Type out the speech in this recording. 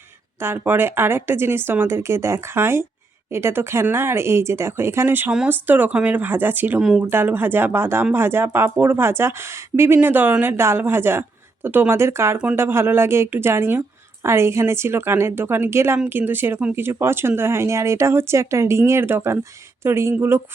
তারপরে আরেকটা জিনিস তোমাদেরকে দেখাই, এটা তো খেলনা। আর এই যে দেখো এখানে সমস্ত রকমের ভাজা ছিল, মুগ ডাল ভাজা, বাদাম ভাজা, পাঁপড় ভাজা, বিভিন্ন ধরনের ডাল ভাজা। তো তোমাদের কার কোনটা ভালো লাগে একটু জানিও। আর এখানে ছিল কানের দোকান, গেলাম কিন্তু সেরকম কিছু পছন্দ হয়নি। আর এটা হচ্ছে একটা রিংয়ের দোকান, তো রিংগুলো।